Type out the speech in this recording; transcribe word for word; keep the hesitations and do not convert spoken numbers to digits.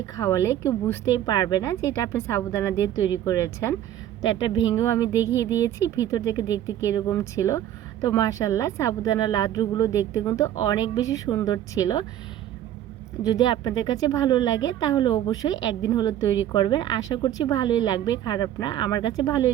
খাওয়ালে কেউ বুঝতেই পারবে না যে এটা আপনি সাবুদানা দিয়ে তৈরি করেছেন। তো একটা ভেঙেও আমি দেখিয়ে দিয়েছি ভিতর থেকে দেখতে কীরকম ছিল। তো মাশাআল্লাহ সাবুদানা লাড্ডুগুলো দেখতে কিন্তু অনেক বেশি সুন্দর ছিল। যদি আপনাদের কাছে ভালো লাগে তাহলে অবশ্যই একদিন হলো তৈরি করবেন। আশা করছি ভালোই লাগবে, খারাপ না, আমার কাছে ভালোই।